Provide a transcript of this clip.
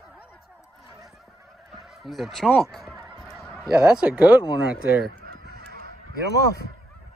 He's a chunk. Yeah, that's a good one right there. Get him off.